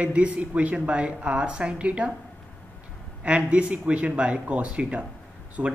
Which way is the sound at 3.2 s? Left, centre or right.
Right.